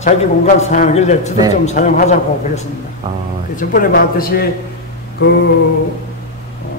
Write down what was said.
자기 공간 사용하길래 저도 네. 좀 사용하자고 그랬습니다. 아, 전번에 봤듯이.